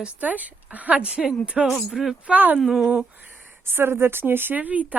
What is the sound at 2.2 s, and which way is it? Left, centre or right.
Speech, right.